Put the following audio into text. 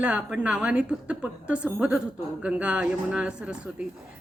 आपण नावाने फक्त फक्त संबोधत होतो, गंगा, यमुना, सरस्वती.